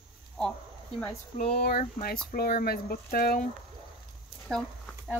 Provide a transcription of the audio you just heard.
Ó, aqui mais flor, mais flor, mais botão. Então,